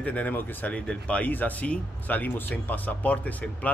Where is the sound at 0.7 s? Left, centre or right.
Left.